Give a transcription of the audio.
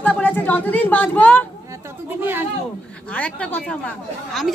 বলেছে যতদিন বাঁচবো ততদিনই আসবো। আর একটা কথা মা, আমি।